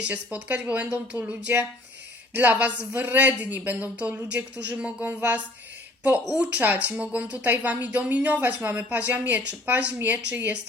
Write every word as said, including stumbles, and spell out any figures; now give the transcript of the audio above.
Się spotkać, bo będą tu ludzie dla Was wredni, będą to ludzie, którzy mogą Was pouczać, mogą tutaj Wami dominować. Mamy pazia mieczy. Paź mieczy jest